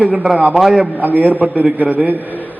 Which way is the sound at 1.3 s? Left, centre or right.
Right.